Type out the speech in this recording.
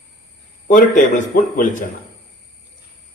1 table spoon വെളിച്ചെണ്ണ.